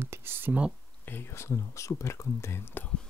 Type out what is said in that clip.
Tantissimo e io sono super contento.